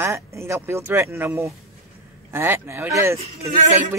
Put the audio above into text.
Alright, he don't feel threatened no more. Alright, now he does. Because he's seen we